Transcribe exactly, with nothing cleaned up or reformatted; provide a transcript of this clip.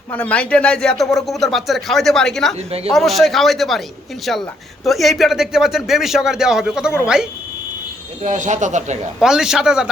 মানে মাইন্ডে নাই যে এত বড় কবুতর বাচ্চারা খাওয়াইতে পারে কিনা, ডিম ভেঙে অবশ্যই খাওয়াইতে পারে ইনশাল্লাহ। তো এই পেয়ারটা দেখতে পাচ্ছেন, বেবি সহকারে দেওয়া হবে। কত বড় ভাই? এটা সাত হাজার টাকা। অনলি সাত হাজার।